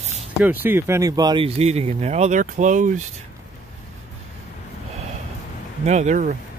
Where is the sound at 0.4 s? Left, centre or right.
Centre; by 2.9 s right.